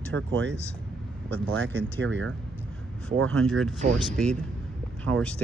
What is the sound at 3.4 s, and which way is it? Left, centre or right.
Speech, centre.